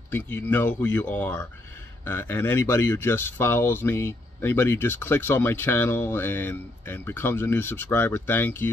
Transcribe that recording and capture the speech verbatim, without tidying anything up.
Think you know who you are. Uh, and anybody who just follows me, anybody who just clicks on my channel and, and becomes a new subscriber, thank you.